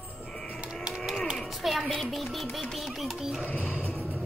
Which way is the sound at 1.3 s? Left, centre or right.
Centre.